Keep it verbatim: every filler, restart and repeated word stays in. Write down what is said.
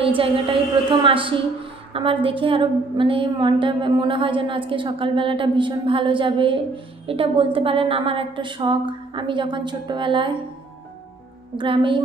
এই জায়গাটাই প্রথম আসি। আমার দেখে আরও মানে মনটা মনে হয় যেন আজকে সকালবেলাটা ভীষণ ভালো যাবে। এটা বলতে পারেন আমার একটা শখ। আমি যখন ছোট্টবেলায় গ্রামেই।